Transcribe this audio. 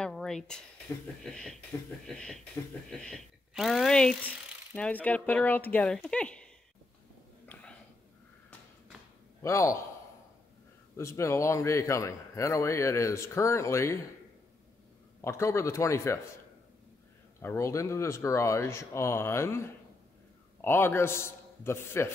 All right. All right. Now I just got to put her all together. Okay. Well, this has been a long day coming. Anyway, it is currently October the 25th. I rolled into this garage on August the 5th.